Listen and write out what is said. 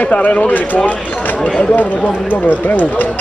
Metara, eno ovdje Nikolić. Dobro, prevukao.